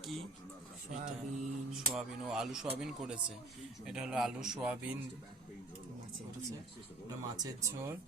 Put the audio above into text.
কি? Soybean. Soybean, ও আলু soybean করেছে। এটা হলো আলু সোয়াবিন করেছে। এটা মাছের ঝোল।